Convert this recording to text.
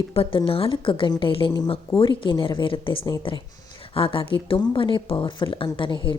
24 ಗಂಟೆಯಲ್ಲಿ ನಿಮ್ಮ ಕೋರಿಕೆ ನೆರವೇರುತ್ತೆ ಸ್ನೇಹಿತರೆ. ಹಾಗಾಗಿ ತುಂಬಾ ಪವರ್ಫುಲ್ ಅಂತಲೇ.